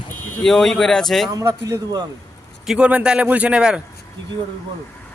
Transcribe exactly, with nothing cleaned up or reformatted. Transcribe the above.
ইয়ে ওই করে আছে। আমরা তুলে দেবো আমি। কি করবেন তাহলে বলছেন এবার? কি কি করবি বলো।